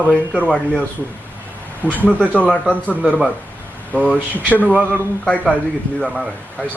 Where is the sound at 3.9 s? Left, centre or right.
Centre.